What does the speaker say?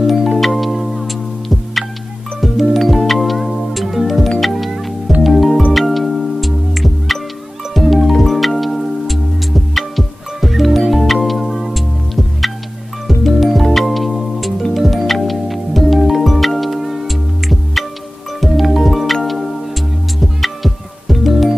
(no speech)